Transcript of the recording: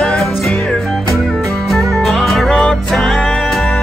A tear, borrowed time.